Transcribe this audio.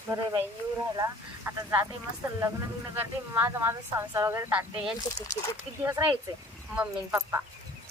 बरं आहे बाई, येऊ राहिला. आता जाते, मस्त लग्न बिग्न करते, माझा माझा संसार वगैरे ताटते. यांच्या किती किती दिवस राहायचे मम्मी आणि पप्पा.